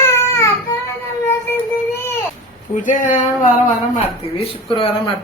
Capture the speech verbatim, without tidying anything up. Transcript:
ಪೂಜೆ ವಾರ ವಾರ ಮಾಡ್ತೀವಿ, ಶುಕ್ರವಾರ ಮಾಡ್ತೀವಿ.